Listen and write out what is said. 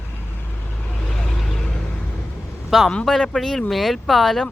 ഇപ്പം അമ്പലപ്പുഴയിൽ മേൽപ്പാലം